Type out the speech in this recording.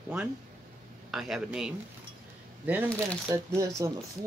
One, I have a name. Then I'm going to set this on the floor.